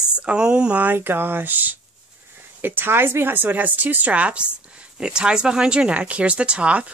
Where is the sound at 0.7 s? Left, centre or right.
Right.